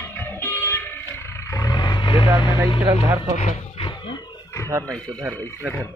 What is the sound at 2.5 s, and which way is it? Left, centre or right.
Speech, right.